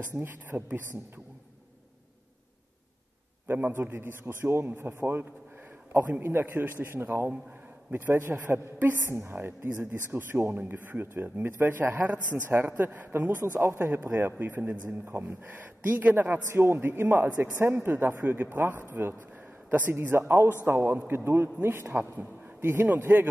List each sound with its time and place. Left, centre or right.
0.1 s a man's voice: right
3.5 s a man's voice: right
6.9 s a man's voice: right
13.5 s a man's voice: right